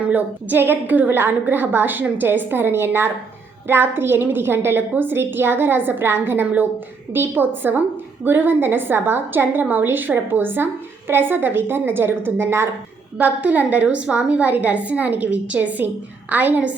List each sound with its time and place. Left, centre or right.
0.1 s a woman's voice: right
13.1 s a woman's voice: right